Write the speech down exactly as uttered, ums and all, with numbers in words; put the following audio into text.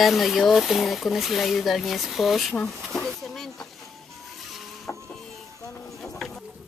Yo también con eso le ayudo a mi esposo. De cemento.